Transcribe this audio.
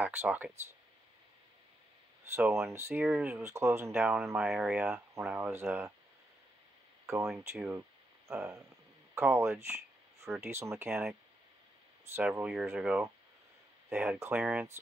Sockitz. So when Sears was closing down in my area, when I was going to college for a diesel mechanic several years ago, they had clearance